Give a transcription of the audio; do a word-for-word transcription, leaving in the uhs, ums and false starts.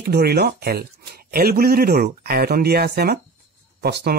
ধৰি লওঁ L. L বুলি যদি ধৰো, আয়তন দিয়া আছে আমাক প্ৰশ্ন।